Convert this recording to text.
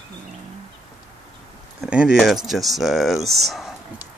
And India just says,